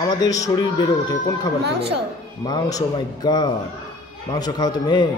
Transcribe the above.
আমাদের শরীর বেড়ে ওঠে কোন খাবার খেলে? মাংস। মাংস, মাই গড, মাংস খাও তুমি?